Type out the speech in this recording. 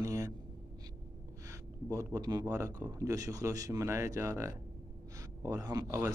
है। बहुत बहुत मुबारक हो, जोश खरोश से मनाया जा रहा है और हम।